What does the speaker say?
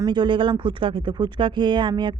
আমি চলে গেলাম ফুচকা খেতে। ফুচকা খেয়ে আমি।